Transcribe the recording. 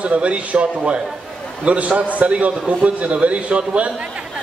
In a very short while. We're going to start selling out the coupons in a very short while.